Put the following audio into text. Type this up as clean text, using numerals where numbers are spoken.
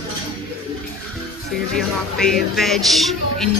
फिर यहाँ पे वेज।